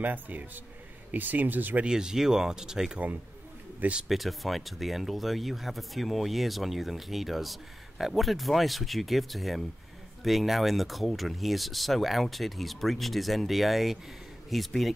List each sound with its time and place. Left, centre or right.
0.0 s speech: right
1.9 s speech: centre
4.1 s speech: centre